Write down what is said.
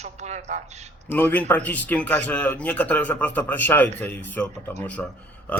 Що буде далі. Ну, він практически, він каже, некоторые вже просто прощаються і все, потому що.